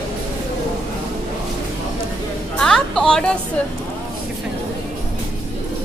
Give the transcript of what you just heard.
App orders.